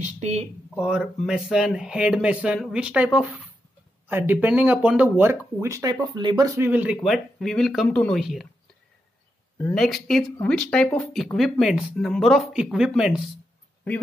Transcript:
Mishti or mason, head mason, which type of depending upon the work, which type of labors we will require, we will come to know here. Next is which type of equipments, number of equipments we